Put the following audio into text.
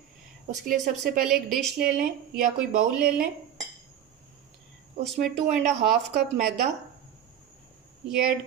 उसके लिए सबसे पहले एक डिश ले लें या कोई बाउल ले लें, उसमें 2.5 कप मैदा ये ऐड।